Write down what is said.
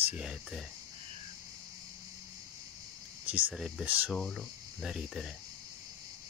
Siete. Ci sarebbe solo da ridere.